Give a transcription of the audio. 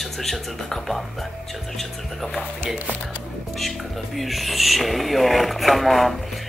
Çatır çatır da kapandı. Çatır çatır da kapandı. Gelin bakalım. Başka da bir şey yok. Tamam.